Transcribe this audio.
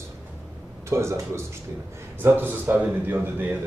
To je zapravo suština. Zato su stavljene diode D1.